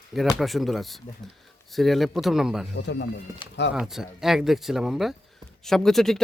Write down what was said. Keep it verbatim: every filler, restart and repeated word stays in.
গেটআপটা সুন্দর আছে। দেখেন। সিরিয়ালের প্রথম নাম্বার। প্রথম নাম্বার। হ্যাঁ। আচ্ছা, এক দেখছিলাম আমরা। সব কিছু ঠিকঠাক।